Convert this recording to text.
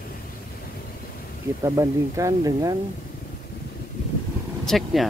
Kita bandingkan dengan ceknya.